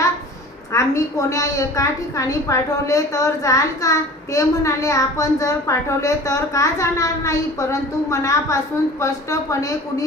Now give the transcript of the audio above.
आम्ही कोण्या एका ठिकाणी पाठवले तर जाल का? ते म्हणाले, आपण जर पाठवले तर का जाणार नाही? परंतु मनापासून स्पष्टपणे कुणी.